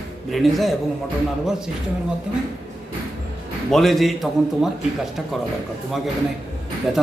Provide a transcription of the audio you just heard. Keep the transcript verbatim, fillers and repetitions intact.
ব্রেনে যায় এবং মোটর নার্ভাস সিস্টেমের মাধ্যমে বলে যে তখন তোমার এই কাজটা করা দরকার, তোমাকে এখানে ব্যথা।